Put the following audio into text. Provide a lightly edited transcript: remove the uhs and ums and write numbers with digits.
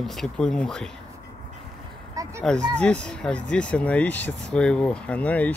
Слепой мухой. А здесь она ищет своего. Она ищет.